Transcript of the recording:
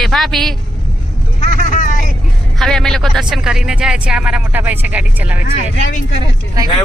ભાભી, હવે અમે લોકો દર્શન કરીને જાય છે. આ મારા મોટા ભાઈ છે, ગાડી ચલાવે છે. ડ્રાઇવિંગ કરે છે.